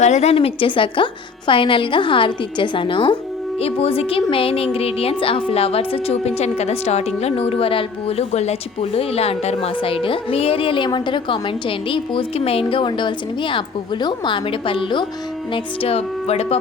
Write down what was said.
బలిదానం ఇచ్చేసాక ఫైనల్గా హారతి ఇచ్చేసాను. ఈ పూజకి మెయిన్ ఇంగ్రీడియంట్స్ ఆ ఫ్లవర్స్ చూపించాను కదా స్టార్టింగ్లో. నూరు వరాల పువ్వులు, గొల్లచి పూలు ఇలా అంటారు మా సైడ్. మీ ఏరియాలో ఏమంటారో కామెంట్ చేయండి. ఈ పూజకి మెయిన్గా ఉండవలసినవి ఆ పువ్వులు, మామిడి పళ్ళు, నెక్స్ట్ వడపప్పు.